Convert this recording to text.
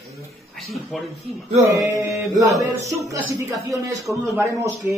Así, por encima. Va a haber subclasificaciones con unos baremos que